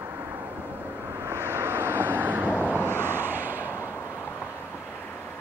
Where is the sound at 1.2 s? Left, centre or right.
Right.